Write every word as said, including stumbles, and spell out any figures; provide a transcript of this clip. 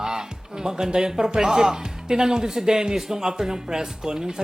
Maganda yun. Pero friendship, tinanong din si Dennis nung after ng press con, yung sa